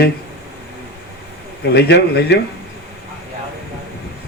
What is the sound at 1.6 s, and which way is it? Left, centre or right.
Speech, left.